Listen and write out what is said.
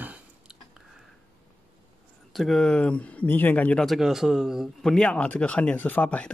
这个明显感觉到这个是不亮啊，这个焊点是发白的。